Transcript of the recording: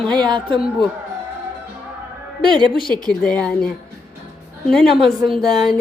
Hayatım bu. Böyle bu şekilde yani. Ne namazımda,